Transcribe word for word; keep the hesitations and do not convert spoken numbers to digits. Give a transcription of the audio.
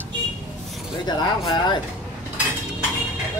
Lấy trà đá không thầy ơi?